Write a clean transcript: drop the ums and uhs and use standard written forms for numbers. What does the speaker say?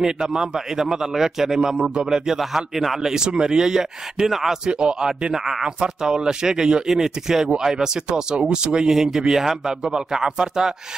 Dhammaanba ciidamada laga keenay maamul goboleedyada hal dhinac la isu mariyey, dhinacaasi oo ah dhinaca Canfarta, oo la sheegayo inay Tigreegu ayba si toosa ugu sugan yihiin gebi ahaanba gobolka Canfarta.